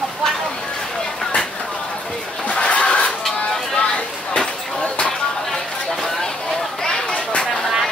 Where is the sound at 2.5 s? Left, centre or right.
Left.